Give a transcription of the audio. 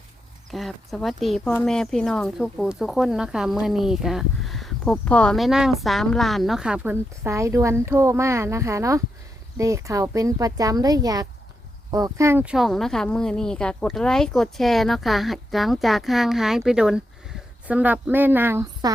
ครับสวัสดีพ่อแม่พี่น้องทุกผู้ทุกคนเนาะค่ะเมื่อนี้ก็ พบพ่อแม่นางสามล้านเนาะค่ะเพิ่นสายด่วนโทรมานะคะเนาะ เด็กเขาเป็นประจำได้อยาก ออกทางช่องนะคะมือนี้ก็กดไลค์กดแชร์เนาะค่ะหลังจากห่างหายไปโดน สำหรับแม่นาง